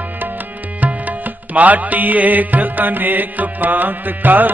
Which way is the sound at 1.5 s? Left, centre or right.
Right.